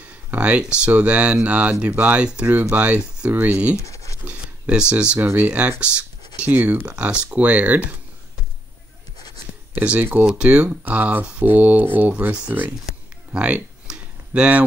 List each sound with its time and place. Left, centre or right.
0.3 s speech: centre
3.7 s scratch: left
4.2 s speech: centre
9.7 s speech: right
10.3 s speech: centre
12.8 s a sound: centre